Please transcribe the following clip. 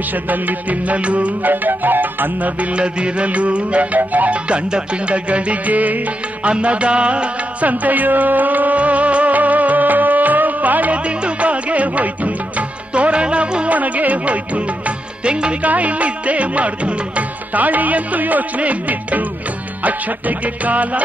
ದೇಶದಲ್ಲಿ ತಿನ್ನಲು ಅನ್ನವಿಲ್ಲದಿರಲು ದಂಡಪಿಂಡಗಳಿಗೆ ಅನ್ನದ ಸಂತೆಯೋ. ಬಾಳೆದಿಂಡು ಬಾಗೆ ಹೋಯ್ತು, ತೋರಣವು ಒಣಗೆ ಹೋಯ್ತು, ತೆಂಗಿನಕಾಯಿ ನಿದ್ದೆ ಮಾಡ್ತು, ತಾಳಿಯಂತೂ ಯೋಚನೆ ಬಿತ್ತು, ಅಕ್ಷತೆಗೆ ಕಾಲ.